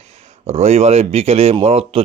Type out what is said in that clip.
রবিবারের বিকেলে মরণোত্তর।